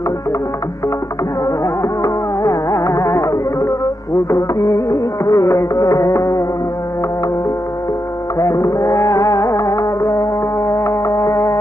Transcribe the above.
Udupi Krishna.